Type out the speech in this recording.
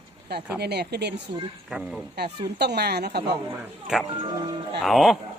ค่ะที่แน่ๆคือเด่นศูนย์ ครับผม ค่ะศูนย์ต้องมาเนาะค่ะพ่อ ต้องมา ครับ ค่ะ เอา